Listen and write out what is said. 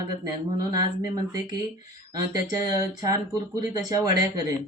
मागत नाही, म्हणून आज मी म्हणते की त्याच्या छान कुरकुरीत अशा वड्या करेन.